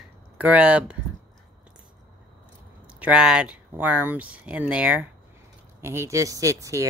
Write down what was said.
Grub, dried worms in there, and he just sits here.